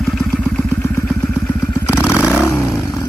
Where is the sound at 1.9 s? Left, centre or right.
Centre.